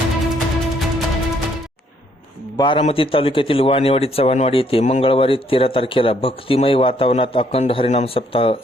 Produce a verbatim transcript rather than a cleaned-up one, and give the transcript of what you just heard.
बारामती तालुक्यातील वाणेवाडी चव्हाणवाडी येथे मंगळवारी तेरा तारखेला भक्तिमय वातावरणात अखंड हरिनाम सप्ताह.